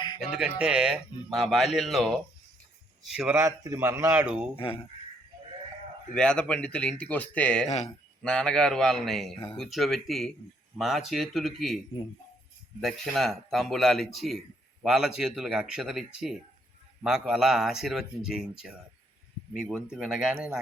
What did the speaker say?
ఎందుకంటే మా బాల్యంలో శివరాత్రి మర్నాడు వేద పండితులు ఇంటికి వస్తే నాన్నగారు వాళ్ళని కూర్చోబెట్టి మా చేతులకి దక్షిణ తాంబూలాలు ఇచ్చి, వాళ్ళ చేతులకి అక్షతలు ఇచ్చి మాకు అలా ఆశీర్వచనం చేయించేవారు. మీ గొంతు వినగానే నాకు.